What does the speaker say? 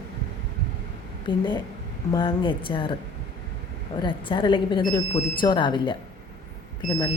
പിന്നെ മാങ്ങ അച്ചാർ. ഒരച്ചാറില്ലെങ്കിൽ പിന്നെ അതൊരു പൊതിച്ചോറാവില്ല. പിന്നെ നല്ല.